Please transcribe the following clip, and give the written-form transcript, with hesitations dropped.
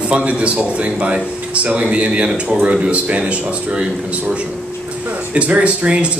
Funded this whole thing by selling the Indiana Toll Road to a Spanish-Australian consortium. It's very strange to